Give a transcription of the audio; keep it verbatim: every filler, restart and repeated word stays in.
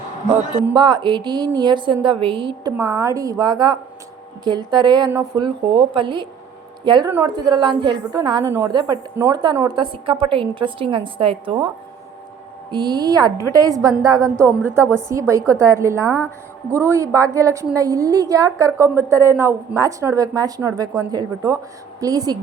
ತುಂಬ eighteen ಇಯರ್ಸಿಂದ weight ಮಾಡಿ ಇವಾಗ ಗೆಲ್ತಾರೆ ಅನ್ನೋ ಫುಲ್ ಹೋಪಲ್ಲಿ ಎಲ್ಲರೂ ನೋಡ್ತಿದ್ರಲ್ಲ ಅಂತ ಹೇಳ್ಬಿಟ್ಟು ನಾನು ನೋಡಿದೆ. ಬಟ್ ನೋಡ್ತಾ ನೋಡ್ತಾ ಸಿಕ್ಕಾಪಟ್ಟೆ ಇಂಟ್ರೆಸ್ಟಿಂಗ್ ಅನಿಸ್ತಾ ಇತ್ತು. ಈ ಅಡ್ವರ್ಟೈಸ್ ಬಂದಾಗಂತೂ ಅಮೃತ ಬಸ್ಸಿ ಬೈಕೋತಾ ಇರಲಿಲ್ಲ, ಗುರು ಈ ಭಾಗ್ಯಲಕ್ಷ್ಮಿನ ಇಲ್ಲಿಗೆ ಯಾಕೆ ಕರ್ಕೊಂಬರ್ತಾರೆ, ನಾವು ಮ್ಯಾಚ್ ನೋಡ್ಬೇಕು ಮ್ಯಾಚ್ ನೋಡಬೇಕು ಅಂತ ಹೇಳ್ಬಿಟ್ಟು. ಪ್ಲೀಸ್ ಈಗ.